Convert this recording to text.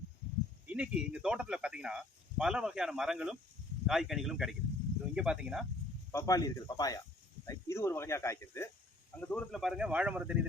இன்னைக்கு எங்க தோட்டத்துல பாத்தீங்கன்னா பல வகையான மரங்களும் காய்கனிகளும் கிடைக்குது. இங்க பாத்தீங்கன்னா பப்பாளி இருக்குது, பப்பாயா. இது ஒரு வகையா காய்க்கிறது. அங்க தூரத்துல பாருங்க வாழை மரம் தெரியுது.